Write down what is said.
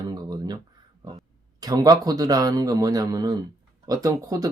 거거든요. 경과 코드라는 건 뭐냐면은 어떤 코드.